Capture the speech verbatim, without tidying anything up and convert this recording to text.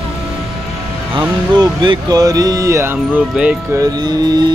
हाम्रो बेकरी, हाम्रो बेकरी।